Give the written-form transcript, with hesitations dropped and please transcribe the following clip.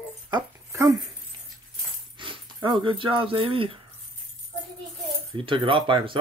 Up, come. Oh, good job, Zavy. What did he do? He took it off by himself.